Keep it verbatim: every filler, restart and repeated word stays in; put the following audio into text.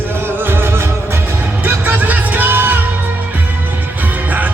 끝까지 let's go!